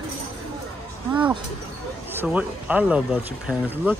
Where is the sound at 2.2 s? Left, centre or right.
Centre.